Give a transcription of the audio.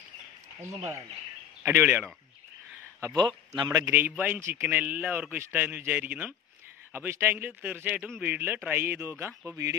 ഒന്നും പറയാനില്ല. അടിപൊളിയാണോ? അപ്പോൾ നമ്മുടെ grape wine chicken എല്ലാവർക്കും ഇഷ്ടമായെന്ന് വിചാരിക്കുന്നു. അപ്പോൾ ഇഷ്ടമെങ്കിൽ തീർച്ചയായിട്ടും വീട്ടിൽ ട്രൈ ചെയ്ത് നോക്കുക. അപ്പോൾ വീഡിയോ.